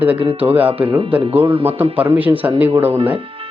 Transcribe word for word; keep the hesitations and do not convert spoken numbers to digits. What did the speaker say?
దగ్గరికి తోవి ఆపిర్రు. దాని గోల్డ్ మొత్తం పర్మిషన్స్ అన్నీ కూడా ఉన్నాయి.